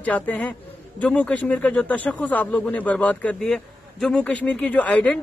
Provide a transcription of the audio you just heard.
चाहते हैं। जम्मू कश्मीर का जो तशख़्ख़ुस आप लोगों ने बर्बाद कर दिए, जम्मू कश्मीर की जो आइडेंटिटी।